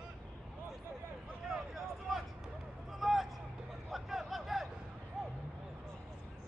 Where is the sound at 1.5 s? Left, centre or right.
Centre.